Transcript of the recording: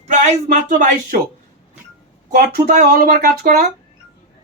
Price মাত্র 2200। কট সুতায় all over কাজ করা।